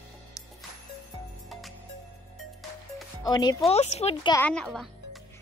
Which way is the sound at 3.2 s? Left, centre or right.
Centre.